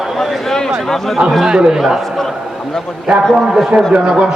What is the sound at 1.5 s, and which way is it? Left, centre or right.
Speech, centre.